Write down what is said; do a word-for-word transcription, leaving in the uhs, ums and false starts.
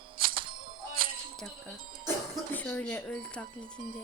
Bir dakika. Şöyle ölü taklidinde.